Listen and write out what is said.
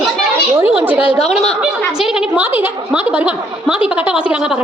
ஒரு ஒன்றுகள். கவனமா. சரி கண்டிப்பா மாத்தி, இதை மாத்தி பர்கான் மாத்தி. இப்ப கரெக்டா வாசிக்கிறாங்க பாக்குறேன்.